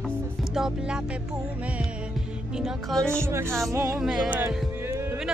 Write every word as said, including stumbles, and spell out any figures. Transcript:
آفتاب لب بومه، اینا کارشون تمومه. ببین.